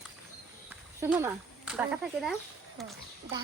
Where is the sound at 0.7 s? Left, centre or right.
Centre.